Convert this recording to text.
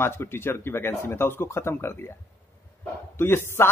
को टीचर की वैकेंसी में था उसको खत्म कर दिया। तो ये।